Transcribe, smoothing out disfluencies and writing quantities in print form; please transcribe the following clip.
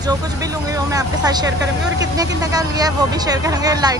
जो कुछ भी लूँगी वो मैं आपके साथ शेयर करूँगी और कितने कितने का लिया है वो भी शेयर करूँगी। लाइट।